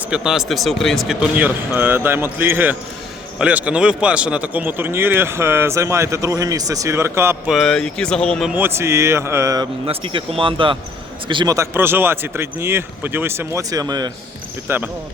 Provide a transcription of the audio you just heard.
15-й всеукраїнський турнір Diamond Ліги. Олешка, ну ви вперше на такому турнірі, займаєте друге місце Silver Cup. Які загалом емоції, наскільки команда, скажімо так, прожила ці 3 дні? Поділись емоціями від тебе.